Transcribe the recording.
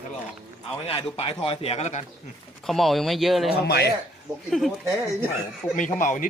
เอาง่ายๆดูปลายทอยเสียกันแล้วกัน เขาเหมายังไม่เยอะเลยครับ ทำไม บอกอินโดแท้ไอ้เนี่ย โอ้โหมีเขม่านิด